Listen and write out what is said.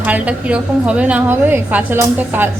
ঝালটা কীরকম হবে না হবে, কাঁচা লঙ্কা।